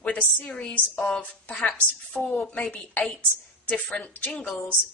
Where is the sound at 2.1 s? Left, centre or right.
Left.